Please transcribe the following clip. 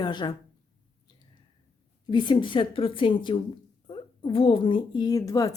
Пряжа 80% вовни і 20.